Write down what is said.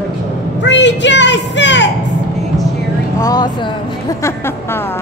Free J6! Awesome.